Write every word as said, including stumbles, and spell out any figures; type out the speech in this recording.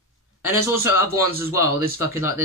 And there's also other ones as well. There's fucking like,